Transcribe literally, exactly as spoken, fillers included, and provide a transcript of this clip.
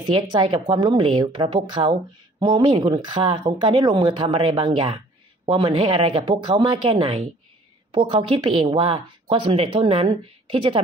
เสียใจกับความล้มเหลวเพราะพวกเขามองไม่เห็นคุณค่าของการได้ลงมือทำอะไรบางอย่างว่ามันให้อะไรกับพวกเขามากแค่ไหน พวกเขาคิดไปเองว่าความสำเร็จเท่านั้นที่จะทำ